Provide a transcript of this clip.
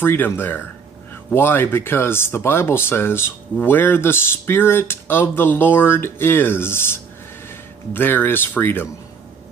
Freedom there. Why? Because the Bible says, where the Spirit of the Lord is, there is freedom.